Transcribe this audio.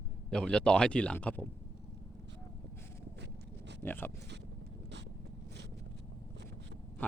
เดี๋ยวผมจะต่อให้ทีหลังครับผม เนี่ยครับ